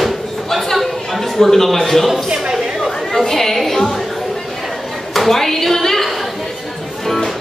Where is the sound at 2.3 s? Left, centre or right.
Right.